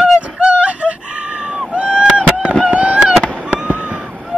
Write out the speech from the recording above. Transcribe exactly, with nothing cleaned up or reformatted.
Мамочка!